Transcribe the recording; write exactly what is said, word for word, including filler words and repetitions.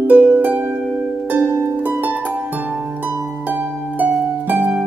(no speech)